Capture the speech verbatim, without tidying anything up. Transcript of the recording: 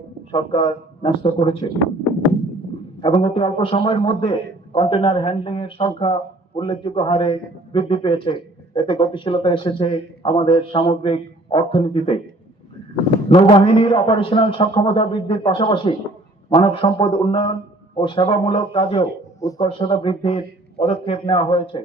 সরকার ন্যস্ত করেছে এবং অতি অল্প সময়ের মধ্যে কন্টেনার হ্যান্ডলিং এর সংখ্যা উল্লেখযোগ্য হারে বৃদ্ধি পেয়েছে। এতে গতিশীলতা এসেছে আমাদের সামগ্রিক অর্থনীতিতে। নৌবাহিনীর অপারেশনাল সক্ষমতা বৃদ্ধির পাশাপাশি মানব সম্পদ উন্নয়ন ও সেবামূলক কাজেও উৎকর্ষতা বৃদ্ধির পদক্ষেপ নেওয়া হয়েছে।